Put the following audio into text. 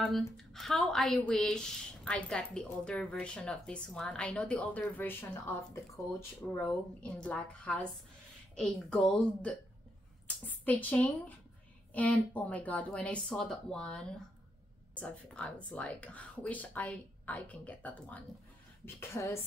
How I wish I got the older version of this one. I know the older version of the Coach Rogue in black has a gold stitching, and oh my god, when I saw that one, I was like, wish I can get that one, because